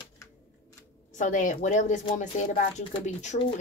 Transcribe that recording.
So that whatever this woman said about you could be true.